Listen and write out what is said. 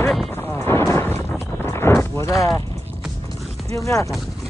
啊，我在冰面上。